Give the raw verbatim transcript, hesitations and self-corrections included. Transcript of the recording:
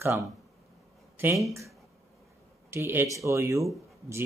Come. Think, T H O U G.